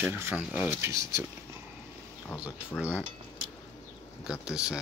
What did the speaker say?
From the other piece of too. I was looking for that. Got this.